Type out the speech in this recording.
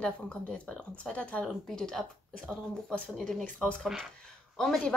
Davon kommt ja jetzt bald auch ein zweiter Teil und Beat It Up ist auch noch ein Buch, was von ihr demnächst rauskommt. Und mit die